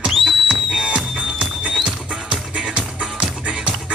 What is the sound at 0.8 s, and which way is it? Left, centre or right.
Music, right.